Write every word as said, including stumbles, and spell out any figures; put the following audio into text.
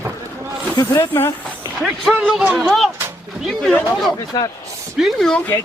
Küfür etme. Çek şunu valla. Bilmiyorum oğlum. Bilmiyorum.